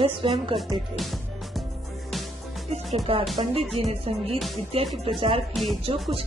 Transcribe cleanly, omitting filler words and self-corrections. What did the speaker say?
वह स्वयं करते थे। इस प्रकार पंडित जी ने संगीत विद्या के प्रचार के लिए जो कुछ